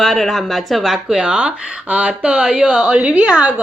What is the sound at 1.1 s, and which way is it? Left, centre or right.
Speech, centre.